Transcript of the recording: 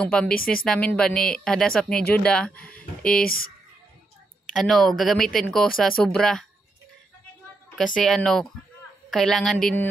Yung pang-business namin ba ni Hadasat ni Judah is ano, gagamitin ko sa sobra. Kasi ano, kailangan din.